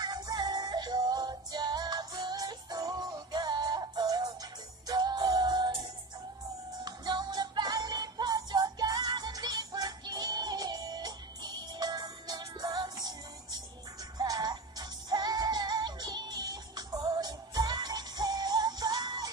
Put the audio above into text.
걷잡을 수가 없는 걸. 너무나 빨리 퍼져가는 이 불길. 이런 날 멈추지 마. 사랑이 오늘 밤을 태워버려.